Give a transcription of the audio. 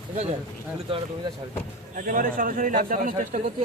একেবারে সরাসরি লাইভ দেখানোর চেষ্টা করছি।